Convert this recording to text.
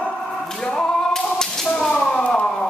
Ja!